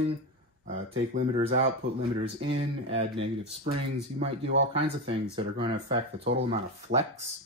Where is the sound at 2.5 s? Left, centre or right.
Centre.